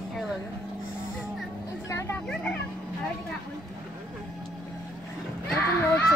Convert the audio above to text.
Here, Logan. I already got one. I can.